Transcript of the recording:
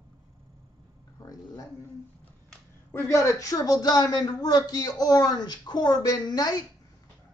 Kari Lehtonen. We've got a triple diamond rookie orange Corban Knight.